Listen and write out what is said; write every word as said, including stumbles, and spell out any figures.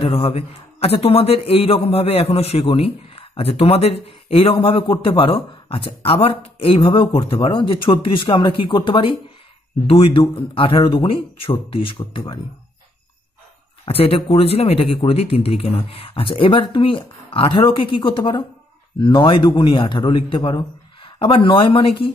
আঠারো হবে। আচ্ছা, তোমাদের এই রকমভাবে এখনও শেখোনি। আচ্ছা, তোমাদের এইরকমভাবে করতে পারো। আচ্ছা, আবার এইভাবেও করতে পারো যে ছত্রিশকে আমরা কি করতে পারি, দুই দু আঠারো দুগুণি ছত্রিশ করতে পারি। আচ্ছা, এটা করেছিলাম, এটাকে করে দিই তিন তিরিকে নয়। আচ্ছা, এবার তুমি আঠারোকে কি করতে পারো, নয় দুগুণি আঠারো লিখতে পারো। আবার নয় মানে কি?